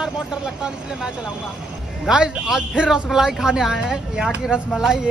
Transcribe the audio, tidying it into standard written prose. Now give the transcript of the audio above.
बहुत डर लगता है, इसलिए मैं चलाऊंगा। गाइस आज फिर रसमलाई खाने आए हैं। यहाँ की रसमलाई।